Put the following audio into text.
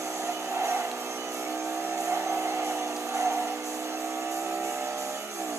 (no speech)